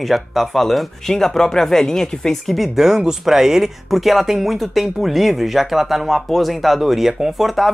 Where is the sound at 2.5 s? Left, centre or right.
Centre.